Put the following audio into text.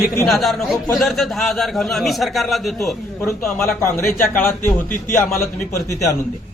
3,000 नको, पदरचं 10,000 घालून आम्ही सरकारला देतो, परंतु आम्हाला काँग्रेसच्या काळात ते होती ती आम्हाला तुम्ही परिस्थिती आणून द्या.